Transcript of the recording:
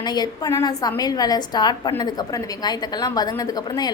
ஆனால் எப்போனா நான் சமையல் வேலை ஸ்டார்ட் பண்ணதுக்கப்புறம் அந்த வெங்காயத்தக்கெல்லாம் வதங்கினதுக்கப்புறம் தான்.